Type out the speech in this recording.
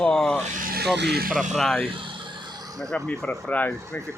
ก็มีประปราย นะครับ มีประปรายนั่นคือ